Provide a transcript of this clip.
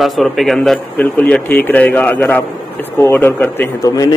रुपये के अंदर बिल्कुल ये ठीक रहेगा अगर आप इसको ऑर्डर करते हैं तो। मैंने।